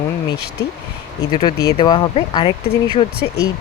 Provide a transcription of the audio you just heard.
মিষ্টি, এই দুটো দিয়ে দেওয়া হবে। আরেকটা জিনিস হচ্ছে এই।